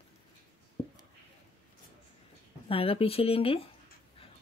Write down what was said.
धागा पीछे लेंगे।